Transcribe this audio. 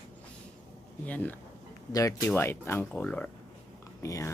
Yan, dirty white ang color. Yan.